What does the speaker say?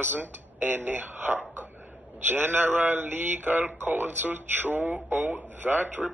Wasn't any hack. General Legal Counsel threw out that.